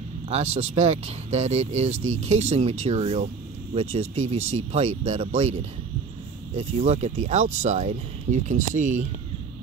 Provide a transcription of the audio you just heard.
I suspect that it is the casing material, which is PVC pipe, that ablated. If you look at the outside, you can see